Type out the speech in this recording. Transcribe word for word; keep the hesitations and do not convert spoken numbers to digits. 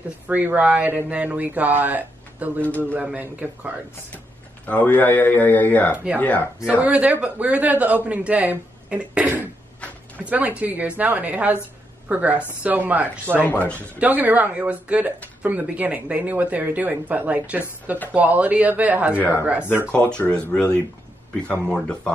The free ride, and then we got the Lululemon gift cards. Oh, yeah, yeah, yeah, yeah, yeah. Yeah. Yeah. yeah. So we were there, but we were there the opening day, and it's been like two years now, and it has progressed so much. Like, so much. Don't get me wrong, it was good from the beginning. They knew what they were doing, but like just the quality of it has yeah, progressed. Their culture has really become more defined.